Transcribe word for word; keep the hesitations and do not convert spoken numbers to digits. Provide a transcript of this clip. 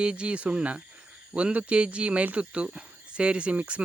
K G ಸುಣ್ಣ, ಒಂದು K G ಮೈಲ್ತುತ್ತು ಸೇರಿಸಿ ಮಿಕ್ಸ್.